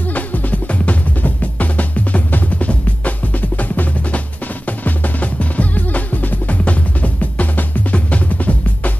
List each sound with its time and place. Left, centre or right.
0.1 s music: left
4.6 s drum: left